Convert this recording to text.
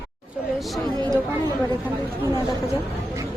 চলে এসছে এই দোকানে, এবার এখান থেকে কিনে দেখা যাক।